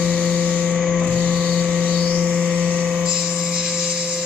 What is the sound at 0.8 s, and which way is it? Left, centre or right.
Vehicle, centre.